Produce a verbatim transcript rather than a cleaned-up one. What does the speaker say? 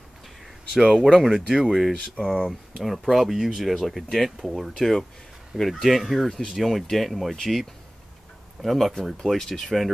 So what I'm gonna do is um, I'm gonna probably use it as like a dent puller too. I got a dent here. This is the only dent in my Jeep. And I'm not gonna replace this fender.